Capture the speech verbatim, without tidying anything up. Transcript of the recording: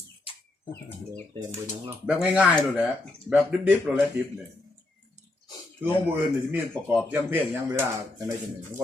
บ่แต่งบ่หยังเนาะ แบบง่ายๆเลยแหละแบบดิบๆเลยแหละคลิปเนี่ย คือของผู้อื่นนี่จะมีประกอบเสียงเพลงหยังเวลาจังไดจังหนึ่ง.